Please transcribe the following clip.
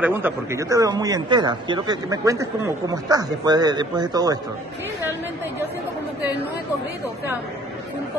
Pregunta, porque yo te veo muy entera. Quiero que me cuentes cómo estás después de todo esto. Sí, realmente yo siento como que no he corrido, o sea, un